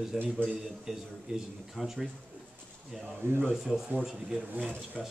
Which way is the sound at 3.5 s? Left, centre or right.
Centre.